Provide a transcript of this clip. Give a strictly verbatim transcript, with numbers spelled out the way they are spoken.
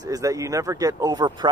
Is that you never get overpressed.